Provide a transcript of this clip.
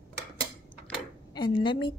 And let me